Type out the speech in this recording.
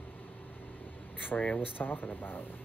friend was talking about.